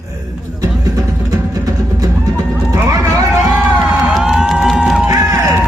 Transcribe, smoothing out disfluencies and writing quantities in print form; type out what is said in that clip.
Давай, давай, давай! Эй!